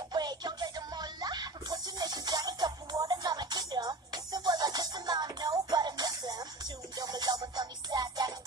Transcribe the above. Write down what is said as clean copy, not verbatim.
왜 경계도 몰라? 불붙은 내 심장에 더 부어라 너는 기름. It's well I just nobody miss him. 중독을 넘어선 이 사랑은.